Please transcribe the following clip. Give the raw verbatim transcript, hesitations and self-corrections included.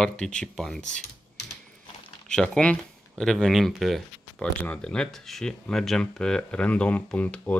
Participanți. Și acum revenim pe pagina de net și mergem pe random punct org.